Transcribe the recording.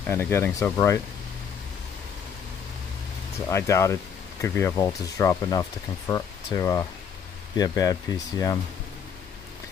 And it getting so bright. So I doubt it could be a voltage drop enough to convert to be a bad PCM.